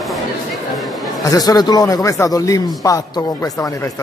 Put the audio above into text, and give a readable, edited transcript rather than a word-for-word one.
Assessore Tulone, com'è stato l'impatto con questa manifestazione?